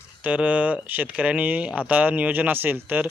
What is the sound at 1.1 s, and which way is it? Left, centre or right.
Speech, right.